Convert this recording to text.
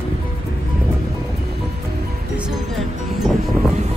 Isn't that beautiful?